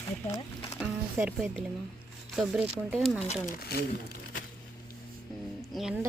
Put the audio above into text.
సరిపోయిద్దిలేమా, కొబ్బరి ఎక్కువ ఉంటే మంట ఉండదు. ఎండ.